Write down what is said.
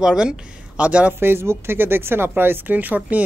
পারবেন। আর যারা ফেসবুক থেকে দেখছেন আপনারা স্ক্রিনশট নিয়ে।